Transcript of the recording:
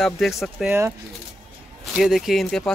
आप देख सकते हैं, ये देखिए इनके पास।